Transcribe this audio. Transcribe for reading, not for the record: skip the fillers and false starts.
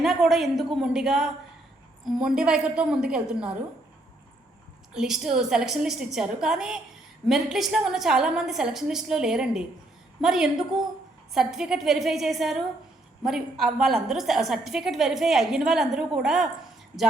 అయినా కూడా ఎందుకు మొండి వైఖరితో ముందుకెళ్తున్నారు? సెలక్షన్ లిస్ట్ ఇచ్చారు, కానీ మెరిట్ లిస్ట్లో ఉన్న చాలామంది సెలక్షన్ లిస్ట్లో లేరండి. మరి ఎందుకు సర్టిఫికెట్ వెరిఫై చేశారు? మరి వాళ్ళందరూ సర్టిఫికెట్ వెరిఫై అయిన వాళ్ళందరూ కూడా.